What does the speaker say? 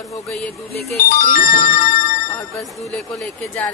हो गई है दूल्हे के एंट्री और बस दूल्हे को लेके जा।